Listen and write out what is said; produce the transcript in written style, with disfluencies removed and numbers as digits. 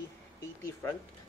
80 front.